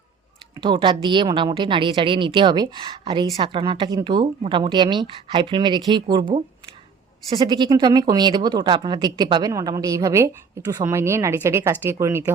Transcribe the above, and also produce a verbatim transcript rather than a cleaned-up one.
তো ওটা দিয়ে মোটামুটি নাড়িয়ে চাড়িয়ে নিতে হবে। আর এই শাক রান্নাটা কিন্তু মোটামুটি আমি হাই ফ্লেমে রেখেই করব। শেষের দিকে কিন্তু আমি কমিয়ে দেবো, তো ওটা আপনারা দেখতে পাবেন। মোটামুটি এইভাবে একটু সময় নিয়ে নাড়িয়ে চাড়িয়ে কাজটিকে করে নিতে।